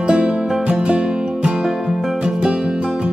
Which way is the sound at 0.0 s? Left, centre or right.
Right.